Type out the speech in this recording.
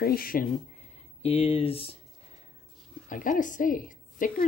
Is, I gotta say, thicker